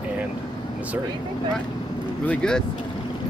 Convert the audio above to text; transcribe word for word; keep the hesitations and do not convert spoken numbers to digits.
And Missouri. All right. Really good.